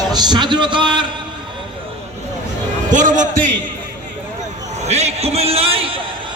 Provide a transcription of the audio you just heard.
স্বাধীনতার পরবর্তী এই কুমিল্লায়।